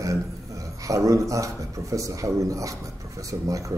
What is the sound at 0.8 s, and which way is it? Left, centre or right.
A man's voice, right.